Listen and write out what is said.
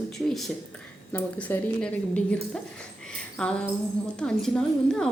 Situation நமக்கு சரியில்லை அப்படிங்கிறப்ப மொத்தம் 5 நாள் வந்து.